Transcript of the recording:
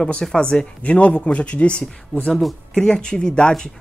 Para você fazer. De novo, como eu já te disse, usando criatividade.